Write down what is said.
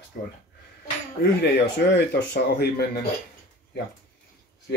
Tuon yhden jo söi tuossa ohi mennen ja.